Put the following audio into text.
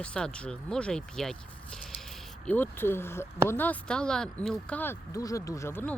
Пересаджую, може, і 5. І от вона стала мілка дуже-дуже. Воно.